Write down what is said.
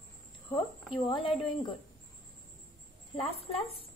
Hope you all are doing good. Last class,